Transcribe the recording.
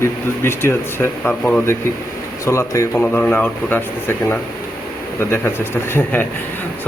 বৃষ্টি হচ্ছে, তারপরও দেখি সোলার থেকে কোনো ধরনের আউটপুট আসতেছে কিনা, এটা দেখার চেষ্টা করি।